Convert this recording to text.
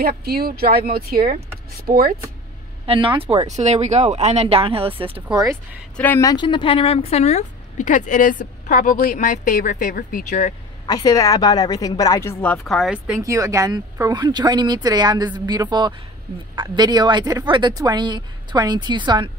We have few drive modes here, sport and non-sport. So there we go. And then downhill assist, of course. Did I mention the panoramic sunroof? Because it is probably my favorite, favorite feature. I say that about everything, but I just love cars. Thank you again for joining me today on this beautiful video I did for the 2020 Tucson.